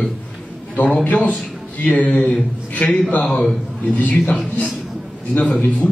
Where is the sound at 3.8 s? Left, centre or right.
Left.